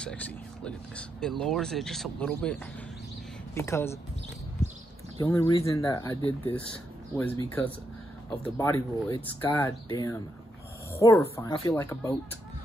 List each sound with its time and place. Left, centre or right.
0.0 s speech: centre
5.2 s speech: centre
8.5 s speech: centre